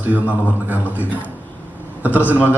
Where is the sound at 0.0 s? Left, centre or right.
Centre.